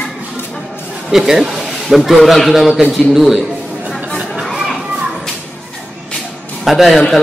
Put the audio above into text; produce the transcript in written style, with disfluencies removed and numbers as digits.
Ya kan? Bantuak urang sudah makan cindu, ya. Ada yang